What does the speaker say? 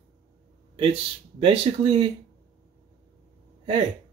It's basically, hey,